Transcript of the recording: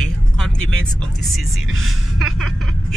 Compliments of the season.